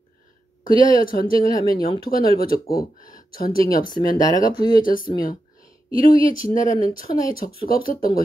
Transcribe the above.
그리하여 전쟁을 하면 영토가 넓어졌고 전쟁이 없으면 나라가 부유해졌으며 이로 인해 진나라는 천하에 적수가 없었던.